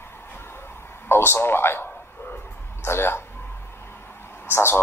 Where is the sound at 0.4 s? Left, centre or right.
Left.